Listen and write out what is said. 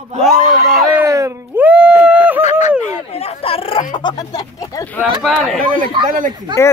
Vamos a ver. Mira, está rota. Raspale. Dale, Alexis.